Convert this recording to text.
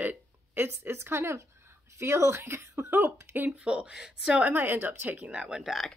It's kind of, I feel like a little painful, so I might end up taking that one back.